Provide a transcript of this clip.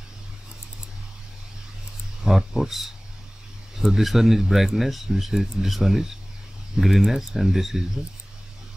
Outputs. So this one is brightness, this one is greenness, and this is the